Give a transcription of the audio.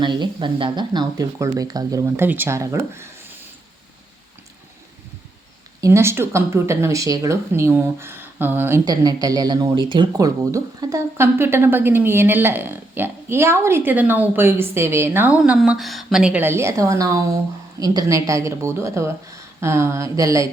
ನಲ್ಲಿ ಬಂದಾಗ ನಾವು ತಿಳ್ಕೊಳ್ಬೇಕಾಗಿರುವಂಥ ವಿಚಾರಗಳು. ಇನ್ನಷ್ಟು ಕಂಪ್ಯೂಟರ್ನ ವಿಷಯಗಳು ನೀವು ಇಂಟರ್ನೆಟ್ಟಲ್ಲೆಲ್ಲ ನೋಡಿ ತಿಳ್ಕೊಳ್ಬೋದು. ಅದು ಕಂಪ್ಯೂಟರ್ನ ಬಗ್ಗೆ ನಿಮಗೆ ಏನೆಲ್ಲ, ಯಾವ ರೀತಿ ಅದನ್ನು ನಾವು ಉಪಯೋಗಿಸ್ತೇವೆ, ನಾವು ನಮ್ಮ ಮನೆಗಳಲ್ಲಿ ಅಥವಾ ನಾವು ಇಂಟರ್ನೆಟ್ ಆಗಿರ್ಬೋದು ಅಥವಾ ಇದೆಲ್ಲ.